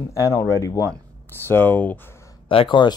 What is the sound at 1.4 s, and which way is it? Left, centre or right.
Speech, left.